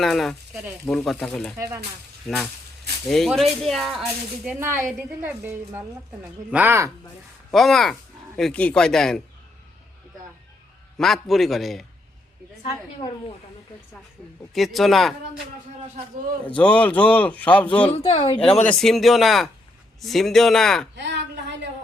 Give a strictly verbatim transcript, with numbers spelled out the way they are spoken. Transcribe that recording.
না না, ভুল কথা কইলা। খাইবা না। না, এই বড়ই দিয়া আর এডি দিয়ে না, এডি দিলে বেশ ভালো লাগতো না। মা, ও মা, এ কি কয় দেন? মাতপুরি করে। চাটনি করমু, টমেটোর চাটনি। কিচ্ছু না, জোল জোল সব জোল। ঝোল তো ওই। এর মধ্যে সিম দিও না, সিম দিও না। হ্যাঁ।